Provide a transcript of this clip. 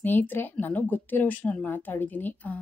ಸ್ನೇಹಿತರೆ, ನನಗೆ ಗೊತ್ತಿರೋಷ್ಟು ನಾನು ಮಾತಾಡಿದ್ದೀನಿ.